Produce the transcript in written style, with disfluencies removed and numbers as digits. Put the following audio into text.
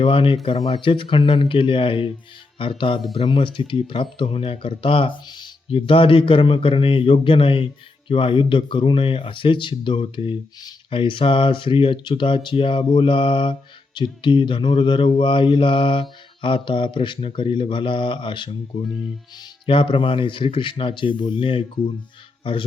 देवाने कर्माचेच खंडन केले आहे. अर्थात ब्रह्मस्थिती प्राप्त होण्याकरता युद्धादी कर्म करणे योग्य नाही किंवा युद्ध करू नये असेच सिद्ध होते. ऐसा श्री अच्युताचिया बोला, चित्ती धनुर्धर उवाईला, आता प्रश्न करील भला आशंकोनी. याप्रमाणे श्रीकृष्णाचे बोलणे ऐकून अर्जुन.